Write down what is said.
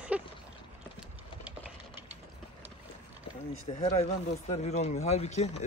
Yani işte her hayvan dostlar bir olmuyor. Halbuki